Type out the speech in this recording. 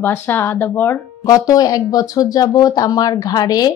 বাসা আদাবর। গত এক বছর যাবৎ আমার ঘাড়ে